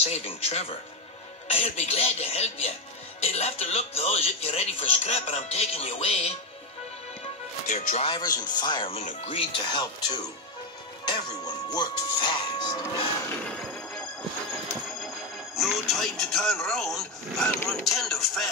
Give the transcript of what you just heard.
Saving Trevor. I'll be glad to help you. It'll have to look, though, as if you're ready for scrap and I'm taking you away. Their drivers and firemen agreed to help, too. Everyone worked fast. No time to turn round. I'll run tender first.